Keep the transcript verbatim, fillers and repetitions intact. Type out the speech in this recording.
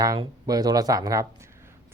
ทางเบอร์โทรศัพท์นะครับ